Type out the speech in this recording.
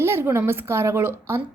ಎಲ್ಲರಿಗೂ ನಮಸ್ಕಾರಗಳು.